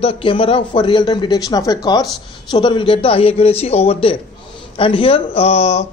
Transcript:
The camera for real-time detection of a cars, so that we'll get the high accuracy over there. And here